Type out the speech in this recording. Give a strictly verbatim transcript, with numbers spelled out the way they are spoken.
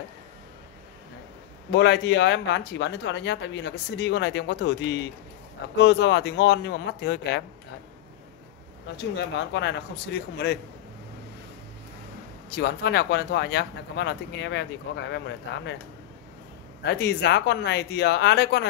Đấy. Bộ này thì uh, em bán chỉ bán điện thoại đấy nhá, tại vì là cái xê đê con này thì em có thử thì uh, cơ ra vào thì ngon nhưng mà mắt thì hơi kém. Đấy. Nói chung là em bán con này là không xê đê không em đê, chỉ bán phát nhạc qua điện thoại nhá. Đấy, các bác nào thích nghe ép em thì có cả ép em một không tám này. Đấy thì giá con này thì à đây con này.